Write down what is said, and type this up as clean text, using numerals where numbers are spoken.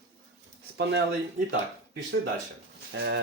З панелей. І так, пішли далі.